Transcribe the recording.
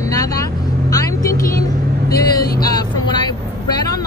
Nada. I'm thinking from what I read online.